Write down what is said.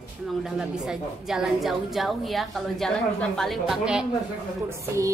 Emang udah nggak bisa jalan jauh-jauh ya. Kalau jalan juga paling pakai kursi.